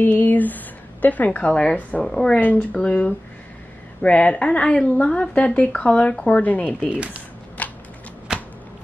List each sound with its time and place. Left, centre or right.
0.0 s a woman's voice: left
6.9 s speech: centre
7.6 s a sound: centre
8.3 s shuffling cards: centre